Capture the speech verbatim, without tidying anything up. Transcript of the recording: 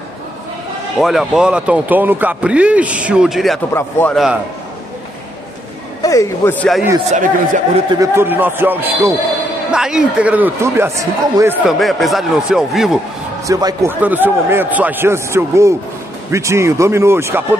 Olha a bola, Tonton no capricho, direto pra fora. Ei, você aí, sabe que no Zé Corrêa T V todos os nossos jogos estão na íntegra no YouTube, assim como esse também, apesar de não ser ao vivo. Você vai cortando seu momento, sua chance, seu gol. Vitinho dominou, escapou.